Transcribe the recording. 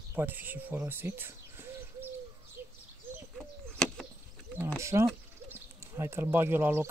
Poate fi și folosit. Așa. Hai că-l bag eu la loc.